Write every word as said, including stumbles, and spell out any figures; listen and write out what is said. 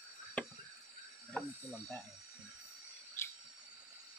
Orang pulang tak.